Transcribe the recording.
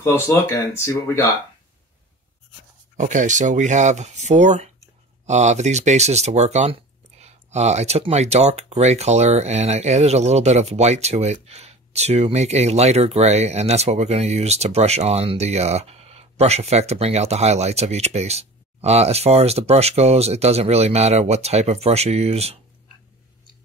Close look and see what we got. Okay, so we have four of these bases to work on. I took my dark gray color and I added a little bit of white to it to make a lighter gray, and that's what we're going to use to brush on the brush effect to bring out the highlights of each base. As far as the brush goes, it doesn't really matter what type of brush you use.